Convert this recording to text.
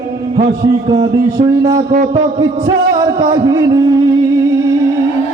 হাসি কাঁদি শুই না কত কিচ্ছার কাহিনী।